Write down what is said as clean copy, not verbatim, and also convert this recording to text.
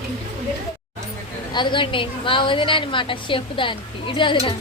అదిగోండి మా వదిన అనమాట షెఫ్ దానికి. ఇటు వదిన.